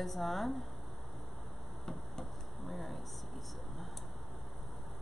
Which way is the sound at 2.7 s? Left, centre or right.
Centre.